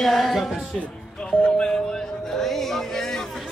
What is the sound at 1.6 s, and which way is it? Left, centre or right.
Music, centre.